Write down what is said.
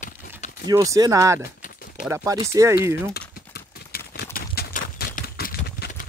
E você nada. Pode aparecer aí, viu?